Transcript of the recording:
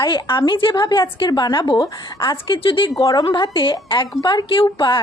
তাই আমি যেভাবে আজকের বানাবো, আজকের যদি গরম ভাতে একবার কেউ পায়।